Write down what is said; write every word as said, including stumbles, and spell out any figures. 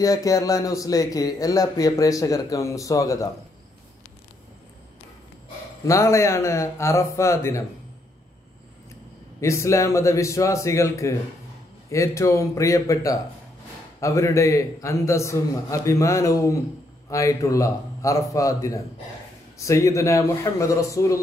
കേരള ന്യൂസിലേക്ക് എല്ലാ പ്രിയ പ്രേക്ഷകർക്കും സ്വാഗതം. നാളെയാണ് അറഫ ദിനം. ഇസ്ലാം മത വിശ്വാസികൾക്ക് ഏറ്റവും പ്രിയപ്പെട്ട അവരുടെ അന്തസ്സും അഭിമാനവും ആയിട്ടുള്ള അറഫ ദിനം. സയ്യിദ്ന മുഹമ്മദ് റസൂൽ.